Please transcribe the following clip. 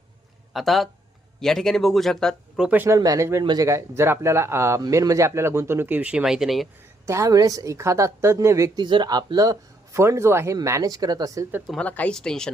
आता या ठिकाणी बघू शकतात, प्रोफेशनल मॅनेजमेंट म्हणजे काय? जर आपल्याला मेन म्हणजे आपल्याला गुंतवणुकीविषयी माहिती नाही आहे, त्यावेळेस एखादा तज्ज्ञ व्यक्ती जर आपलं फंड जो आहे मॅनेज करत असेल तर तुम्हाला काहीच टेन्शन.